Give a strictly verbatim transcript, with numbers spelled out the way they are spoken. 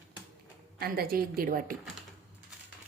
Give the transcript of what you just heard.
अंदाजे एक दीड वाटी.